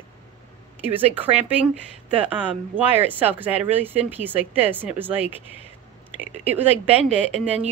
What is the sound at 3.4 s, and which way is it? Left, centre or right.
Speech, centre.